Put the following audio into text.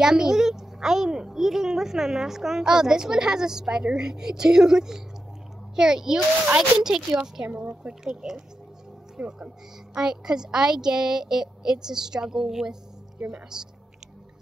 Yummy. I'm eating with my mask on. Oh, this one has a spider too. Here, I can take you off camera real quick. Thank you. You're welcome. Cause I get it. It's a struggle with your mask.